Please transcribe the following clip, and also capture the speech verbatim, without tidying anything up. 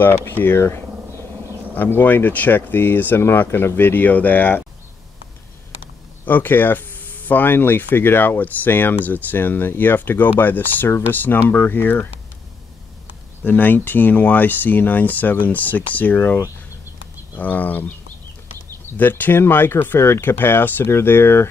Up here. I'm going to check these, and I'm not going to video that. Okay, I finally figured out what SAMS it's in. That you have to go by the service number here, the nineteen Y C nine seven six zero. Um, the ten microfarad capacitor there.